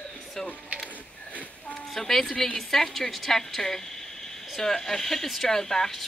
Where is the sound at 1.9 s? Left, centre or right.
Centre.